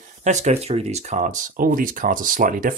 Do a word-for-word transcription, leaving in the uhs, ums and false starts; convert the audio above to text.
Let's go through these cards. All these cards are slightly different.